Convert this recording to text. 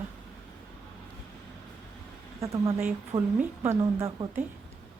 आता तुम्हाला एक फूल मी बनवून दाखवते.